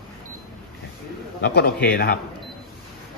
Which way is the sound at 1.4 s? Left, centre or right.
Left.